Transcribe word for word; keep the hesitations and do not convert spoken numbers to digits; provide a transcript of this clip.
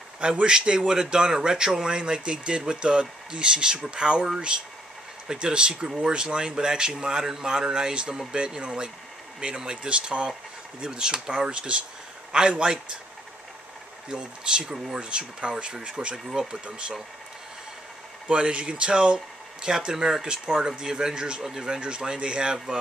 I wish they would have done a retro line like they did with the D C Superpowers. Like did a Secret Wars line, but actually modern modernized them a bit, you know, like made them like this tall. They did with the Superpowers, because I liked the old Secret Wars and Superpowers figures. Of course, I grew up with them, so. But as you can tell, Captain America is part of the Avengers, of the Avengers line. They have uh,